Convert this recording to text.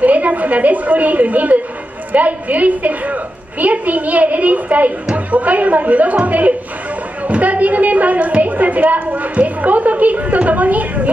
プレナスなでしこリーグ2部第11節ビアティ三重レディース対岡山湯の方ベル。スターティングメンバーの選手たちがエスコートキッズとともに。